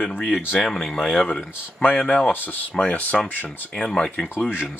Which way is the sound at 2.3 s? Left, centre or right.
Left.